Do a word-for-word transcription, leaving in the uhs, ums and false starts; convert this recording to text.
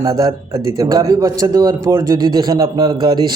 দানাদার দিতে পারেন। গাভী বাচ্চা দেওয়ার পর যদি দেখেন আপনার গাড়ি।